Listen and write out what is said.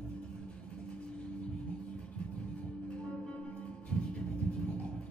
(no speech)